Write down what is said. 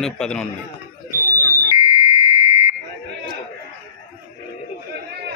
11.